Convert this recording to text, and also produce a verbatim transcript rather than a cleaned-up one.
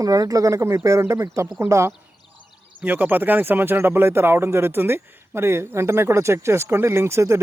రెండింటిలో కనుక మీ పేరుంటే మీకు తప్పకుండా ఈ యొక్క పథకానికి సంబంధించిన డబ్బులు అయితే రావడం జరుగుతుంది. మరి వెంటనే కూడా చెక్ చేసుకోండి. లింక్స్ అయితే.